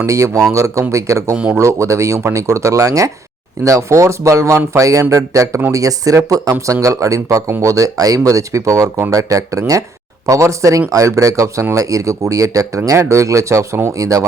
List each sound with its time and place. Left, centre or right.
0.0 s speech: right